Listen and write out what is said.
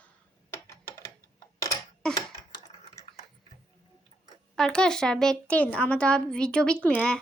Arkadaşlar bekleyin ama daha video bitmiyor he.